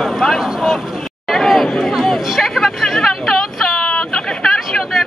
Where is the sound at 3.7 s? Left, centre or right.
Left.